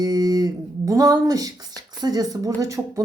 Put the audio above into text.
Bunalmış. Kısacası burada çok